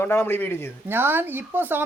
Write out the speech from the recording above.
അതുകൊണ്ടാണ് നമ്മൾ ഈ വീഡിയോ ചെയ്തത്. ഞാൻ ഇപ്പോൾ.